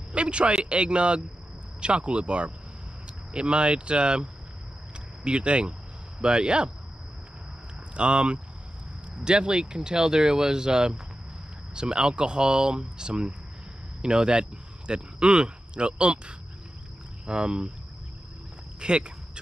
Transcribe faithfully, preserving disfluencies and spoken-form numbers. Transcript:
Maybe try eggnog chocolate bar. It might uh, be your thing. But yeah. Um, definitely can tell there was uh, some alcohol, some, you know, that, that, mm, you know, oomph, um, kick.